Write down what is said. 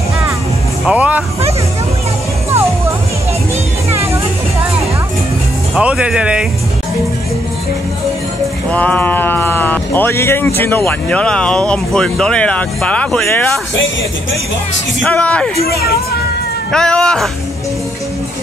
啊！好啊。佢純粹會有啲霧咁嘅嘢煙啊咁樣出咗嚟咯。好，謝謝你。哇！我已經轉到暈咗啦，我唔陪唔到你啦，爸爸陪你啦。拜拜，加油啊！